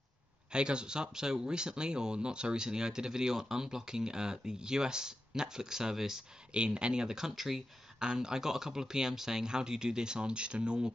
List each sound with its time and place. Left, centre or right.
0.5 s speech: right
6.5 s speech: right; by 7.3 s centre
7.3 s speech: centre
8.0 s speech: right